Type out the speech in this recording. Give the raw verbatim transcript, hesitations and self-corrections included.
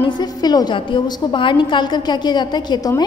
से फिल हो जाती है और उसको बाहर निकाल कर क्या किया जाता है, खेतों में।